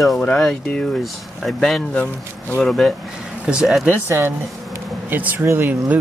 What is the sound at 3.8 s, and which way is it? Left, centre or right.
Speech, right.